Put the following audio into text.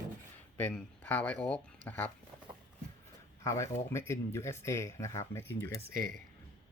เป็นผ้า white oak นะครับ ผ้า white oak made in USA นะครับ made in USA.